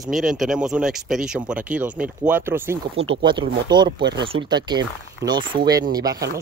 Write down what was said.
Miren, tenemos una Expedition por aquí, 2004, 5.4 el motor. Pues resulta que no suben ni bajan los